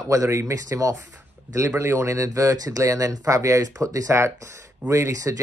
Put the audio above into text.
Whether he missed him off deliberately or inadvertently, and then Fabio's put this out, really